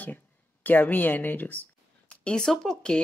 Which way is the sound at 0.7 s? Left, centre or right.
Left.